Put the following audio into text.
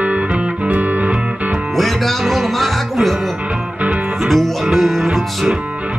Way down on the Myakka River, you know I love it so.